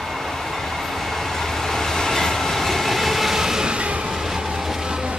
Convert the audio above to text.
(no speech)